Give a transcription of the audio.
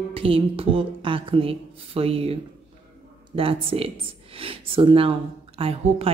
Pimple acne for you. That's it. So now I hope I